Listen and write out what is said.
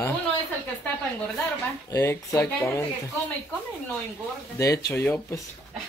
Uno es el que está para engordar, ¿va? Exactamente. Porque hay gente que come y come y no engorda. De hecho, yo pues.